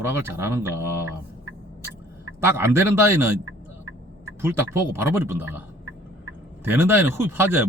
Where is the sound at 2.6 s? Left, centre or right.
Centre.